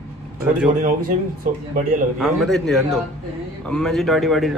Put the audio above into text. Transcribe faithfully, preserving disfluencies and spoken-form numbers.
थोड़ी थोड़ी ना होगी शेविंग, बढ़िया लग रही है। हाँ मतलब इतनी रहने दो। अब मैं जी दाढ़ी वाड़ी।